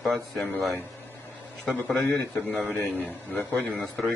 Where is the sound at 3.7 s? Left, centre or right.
Centre.